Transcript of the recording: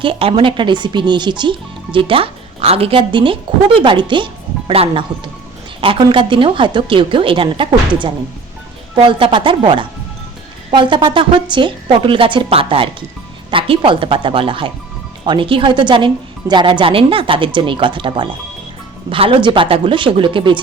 এমন একটা রেসিপি নিয়ে এসেছি যেটা আগেকার দিনে খুবই বাড়িতে রান্না হতো, এখনকার দিনেও হয়তো কেউ কেউ এই রান্নাটা করতে জানেন। পলতা পাতার বড়া। পলতা পাতা হচ্ছে পটল গাছের পাতা আর কি, তাকেই পলতা পাতা বলা হয়। অনেকেই হয়তো জানেন, যারা জানেন না তাদের জন্য এই কথাটা বলা। ভালো যে পাতাগুলো সেগুলোকে বেছে